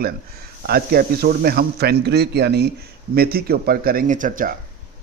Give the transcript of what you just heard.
आज के एपिसोड में हम फेनग्रीक यानी मेथी के ऊपर करेंगे चर्चा।